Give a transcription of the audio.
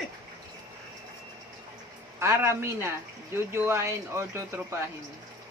Aramina, jujuwain or totropahin?